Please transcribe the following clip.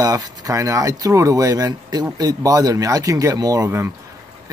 Left, kind of. I threw it away, man. It bothered me. I can get more of them.